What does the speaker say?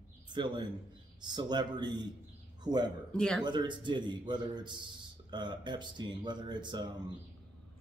Fill in celebrity, whoever. Yeah. Whether it's Diddy, whether it's Epstein, whether it's